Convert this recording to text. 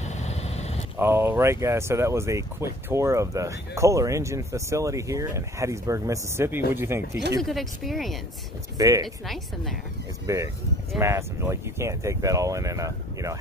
All right, guys, so that was a quick tour of the Kohler Engine facility here in Hattiesburg, Mississippi. What'd you think, TQ? It was a good experience. It's big. It's nice in there. It's big. It's massive. Like, you can't take that all in a, you know,